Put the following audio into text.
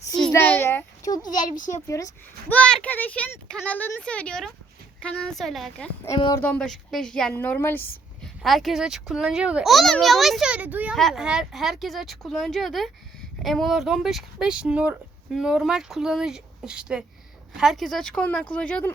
Sizlerle çok güzel bir şey yapıyoruz. Bu arkadaşın kanalını söylüyorum. Kanalını söyle aga. Emolord 1545, yani normal herkes açık kullanıcı adı. Oğlum yavaş söyle, duyamıyorum. Herkes açık kullanıcı adı Emolord 1545, normal kullanıcı işte herkes açık olmayan kullanıcı adım.